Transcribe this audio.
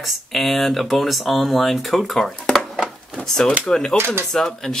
And a bonus online code card. So let's go ahead and open this up and